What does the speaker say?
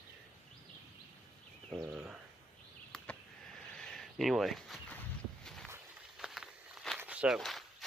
Anyway, so.